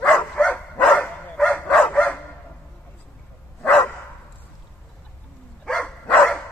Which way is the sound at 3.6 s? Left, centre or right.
Left.